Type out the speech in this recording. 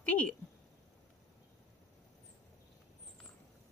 Feet.